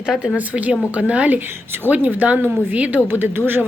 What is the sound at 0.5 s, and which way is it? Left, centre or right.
A woman's voice, right.